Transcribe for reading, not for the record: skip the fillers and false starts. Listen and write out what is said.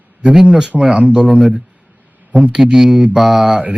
বিভিন্ন সময় আন্দোলনের হুমকি দিয়ে বা।